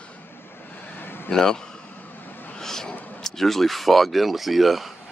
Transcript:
You know, it's usually fogged in with the